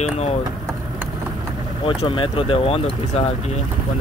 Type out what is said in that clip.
Unos 8 metros de hondo quizás aquí.